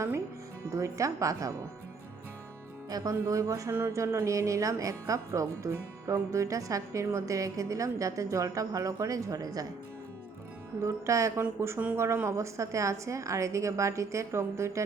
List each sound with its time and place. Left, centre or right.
0.7 s speech: right
3.0 s speech: right
10.8 s speech: right
11.3 s speech: right